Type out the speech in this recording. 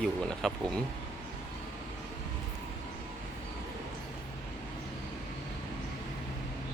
อยู่นะครับผม